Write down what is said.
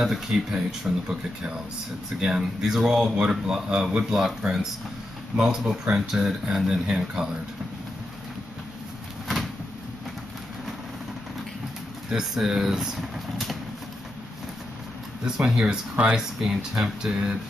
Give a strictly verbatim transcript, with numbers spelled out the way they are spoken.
Another key page from the Book of Kells. It's again, these are all water blo- uh, wood block prints, multiple printed and then hand colored. This is, this one here is Christ being tempted.